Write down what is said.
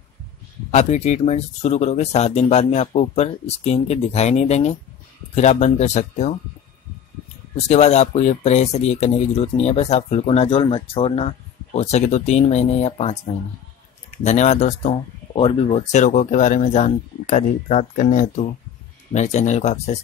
आप ये ट्रीटमेंट शुरू करोगे 7 दिन बाद में आपको ऊपर स्किन के दिखाई नहीं देंगे, फिर आप बंद कर सकते हो। उसके बाद आपको ये प्रेशर ये करने की ज़रूरत नहीं है, बस आप फ्लूकोनाजोल मत छोड़ना, हो सके तो 3 महीने या 5 महीने। धन्यवाद दोस्तों, और भी बहुत से रोगों के बारे में जानकारी प्राप्त करने हेतु मेरे चैनल को आप सब्सक्राइब।